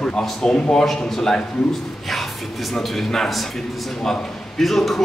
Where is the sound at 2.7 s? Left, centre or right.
Centre.